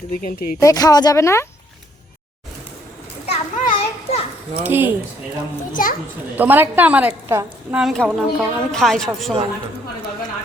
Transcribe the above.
তাই খাওয়া যাবে না কি? তোমার একটা, আমার একটা। না, আমি খাবো না, আমি খাবো না, আমি খাই সব সময়।